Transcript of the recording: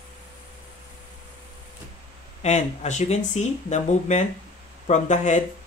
And as you can see, the movement from the head